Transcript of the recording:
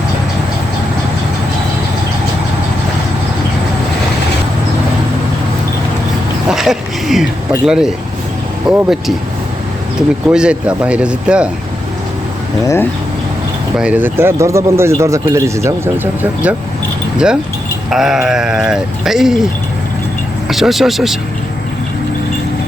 পাগলা রে, ও বেটি, তুমি কই যাইতা? বাইরে যেতা? হ্যাঁ, বাইরে যেতা? দরজা বন্ধ হয়েছে, দরজা খুলে দিয়েছে। যাও যাও যাও যাও যাও যাও। এই আসো আসো আসো আসো।